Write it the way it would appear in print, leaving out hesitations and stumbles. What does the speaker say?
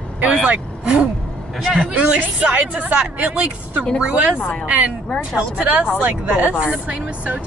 It was like, Yeah, it was like side to side. It like threw us and tilted us like this. And the plane was so